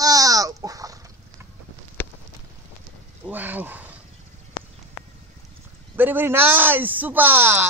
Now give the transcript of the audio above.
Wow, very very nice, super.